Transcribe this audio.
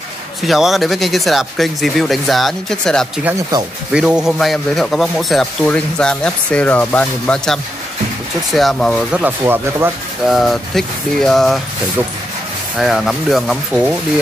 Xin chào các bác đến với kênh xe đạp, kênh review đánh giá những chiếc xe đạp chính hãng nhập khẩu. Video hôm nay em giới thiệu các bác mẫu xe đạp Touring Giant FCR 3300, một chiếc xe mà rất là phù hợp cho các bác thích đi thể dục hay là ngắm đường ngắm phố, đi.